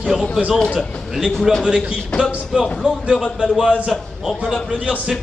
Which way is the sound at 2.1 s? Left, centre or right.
Centre.